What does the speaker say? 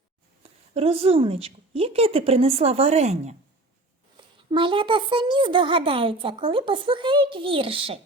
Розумничку, яке ти принесла варення? Малята самі здогадаються, коли послухають віршик.